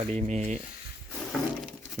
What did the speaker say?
อดีมี